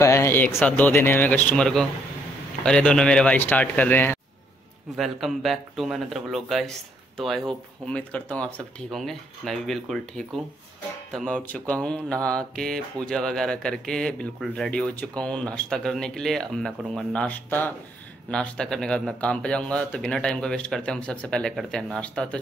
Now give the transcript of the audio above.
एक साथ दो देने हमें कस्टमर को, और ये दोनों मेरे भाई स्टार्ट कर रहे हैं। Welcome back to my another vlog guys. तो I hope, उम्मीद करता हूँ आप सब ठीक होंगे। मैं भी बिल्कुल ठीक हूँ। तो मैं उठ चुका हूँ, नहा के पूजा वगैरह करके बिल्कुल रेडी हो चुका हूँ नाश्ता करने के लिए। अब मैं करूँगा नाश्ता। नाश्ता करने के बाद मैं काम पे जाऊँगा। तो बिना टाइम को वेस्ट करते हम सबसे पहले करते हैं नाश्ता। तो।